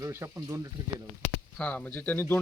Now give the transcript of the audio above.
वर्षी आपण 2 लिटर केलं होतं. हां, म्हणजे त्यांनी 2.